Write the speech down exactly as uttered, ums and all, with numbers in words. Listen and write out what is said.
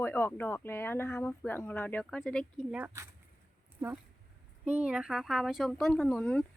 ยออกดอกแล้วนะคะมะเฟืองของเราเดี๋ยวก็จะได้กินแล้ว เนาะ นี่นะคะ พามาชมต้นขนุน